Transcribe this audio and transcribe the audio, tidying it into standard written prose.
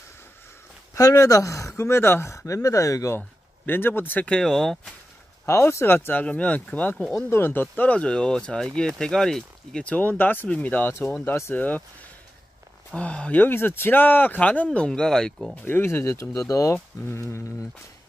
8m, 9m, 몇 m요 이거? 면적부터 체크해요. 하우스가 작으면 그만큼 온도는 더 떨어져요. 자, 이게 대가리, 이게 좋은 다습입니다. 좋은 다습. 여기서 지나가는 농가가 있고, 여기서 이제 좀 더.